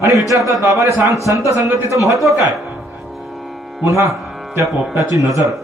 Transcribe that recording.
आणि विचारतात, बाबा रे सांग, संत संगतीचं महत्व काय? पुन्हा त्या पोपटाची नजर.